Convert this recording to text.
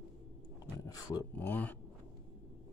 And flip more.